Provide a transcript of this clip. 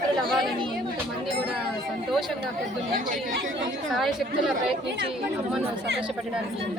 అవ్వాలని ఇంతమంది కూడా సంతోషంగా పొద్దున్న నుంచి సాయశక్తులా ప్రయత్నించి అమ్మను సంతోషపెట్టడానికి.